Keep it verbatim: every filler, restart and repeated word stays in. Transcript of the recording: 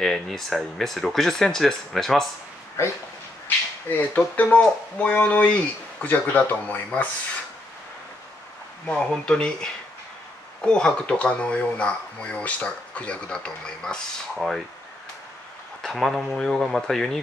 えー、にさいメスろくじゅっセンチです。お願いします。はい、えー、とっても模様のいいクジャクだと思います。まあ本当に紅白とかのような模様をしたクジャクだと思います。はい、頭の模様がまたユニー